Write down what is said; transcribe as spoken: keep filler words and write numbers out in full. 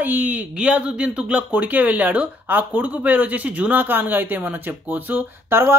ఈ గియాజుద్దీన్ తుగ్లక్ కొడుకే వెళ్ళాడు. ఆ కొడుకు పేరు వచ్చేసి జునా ఖాన్గా అయితే మనం చెప్పుకోవచ్చు. తర్వాత.